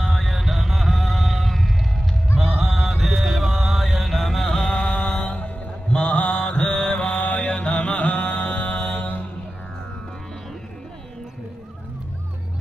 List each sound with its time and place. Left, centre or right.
0.0 s music: centre; by 5.4 s left
5.4 s mantra: left
8.8 s mantra: left